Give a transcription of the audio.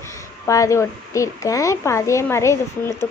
பாதி ஒட்டியிருக்கேன். இப்போ அதே மாதிரி இது ஃபுல்லுத்துக்கும்.